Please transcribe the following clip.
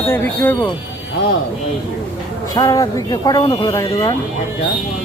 বিক্রি হইব? হ্যাঁ। সারা রাত বিক্রি। কয়টা পর্যন্ত খোলা থাকে দোকান? একটা।